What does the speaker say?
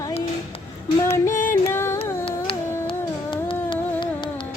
মানে না।